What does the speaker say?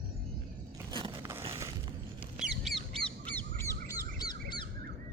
(no speech)